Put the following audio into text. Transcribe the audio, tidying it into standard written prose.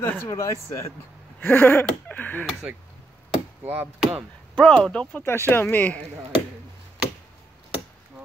That's what I said. Dude, it's like globbed cum. Bro, don't put that shit on me. I know, I didn't.